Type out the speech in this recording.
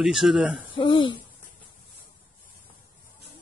Lige sidde der.